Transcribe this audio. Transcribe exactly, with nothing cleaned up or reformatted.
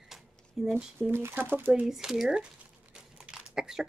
And then she gave me a couple goodies here. Extra